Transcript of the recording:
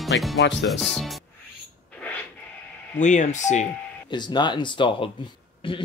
Like, watch this. WiiMC is not installed.